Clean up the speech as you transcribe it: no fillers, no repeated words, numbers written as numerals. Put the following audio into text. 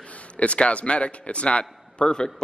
It's cosmetic. It's not perfect.